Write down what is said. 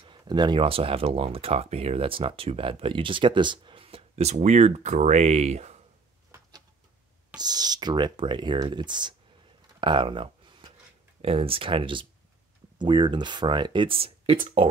And then you also have it along the cockpit here. That's not too bad, but you just get this weird gray strip right here. It's, I don't know. And it's kind of just weird in the front. It's all